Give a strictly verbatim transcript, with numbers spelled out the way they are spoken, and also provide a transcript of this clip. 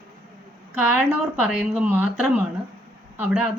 കാരണവർ പറയുന്നത് മാത്രമാണ് അവിടെ. അത്.